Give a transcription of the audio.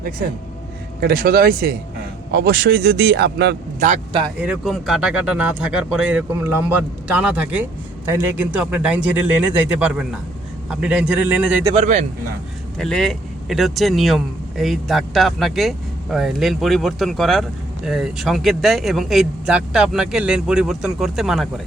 দেখছেন এটা সোজা হয়েছে? হ্যাঁ। অবশ্যই যদি আপনার দাগটা এরকম কাটা কাটা না থাকার পরে এরকম লম্বা টানা থাকে, তাহলে কিন্তু আপনি ডাইন সাইডের লেনে যাইতে পারবেন না। আপনি ডাইন সাইডের লেনে যাইতে পারবেন? না। তাহলে এটা হচ্ছে নিয়ম। এই দাগটা আপনাকে লেন পরিবর্তন করার সংকেত দেয় এবং এই দাগটা আপনাকে লেন পরিবর্তন করতে মানা করে।